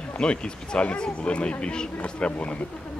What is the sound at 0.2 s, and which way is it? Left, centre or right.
Speech, left.